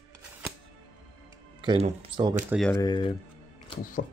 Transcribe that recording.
Ok, no, stavo per tagliare. Uffa.